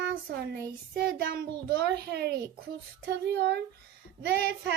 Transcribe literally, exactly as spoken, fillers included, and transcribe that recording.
Sonra ise Dumbledore Harry'i kurtarıyor ve.